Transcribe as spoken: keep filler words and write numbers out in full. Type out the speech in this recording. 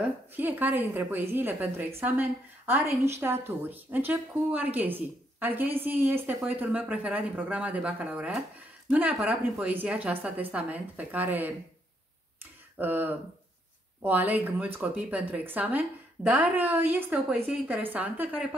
Fiecare dintre poeziile pentru examen are niște aturi. Încep cu Arghezi. Arghezi este poetul meu preferat din programa de bacalaureat, nu neapărat prin poezia aceasta, Testament, pe care uh, o aleg mulți copii pentru examen, dar uh, este o poezie interesantă care